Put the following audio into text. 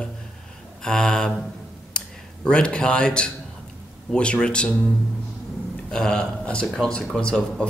Red Kite was written as a consequence of